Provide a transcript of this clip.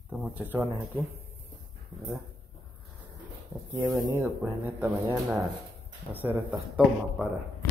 Estos muchachones aquí, ¿verdad? Aquí he venido pues en esta mañana a hacer estas tomas para